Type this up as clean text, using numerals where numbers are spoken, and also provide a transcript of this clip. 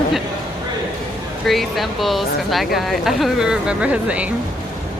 Free samples from that guy. I don't even remember his name.